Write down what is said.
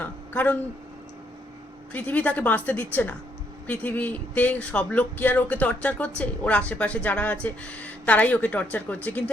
কারণ পৃথিবী তাকে বাঁচতে দিচ্ছে না। পৃথিবীতে সব লোক কি আর ওকে টর্চার করছে? ওর আশেপাশে যারা আছে তারাই ওকে টর্চার করছে। কিন্তু